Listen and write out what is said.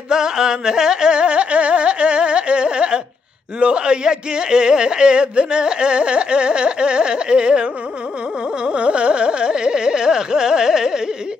Dan lo yekê dine.